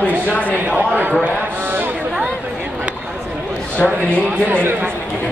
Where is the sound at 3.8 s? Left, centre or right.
Left.